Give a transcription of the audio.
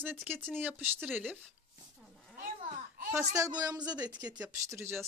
Etiketini yapıştır Elif. Pastel boyamıza da etiket yapıştıracağız.